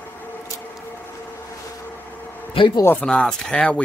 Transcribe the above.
People often ask how we